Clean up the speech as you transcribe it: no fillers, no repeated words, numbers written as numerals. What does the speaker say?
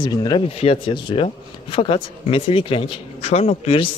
Bin lira bir fiyat yazıyor. Fakat metalik renk, kör nokta uyarı.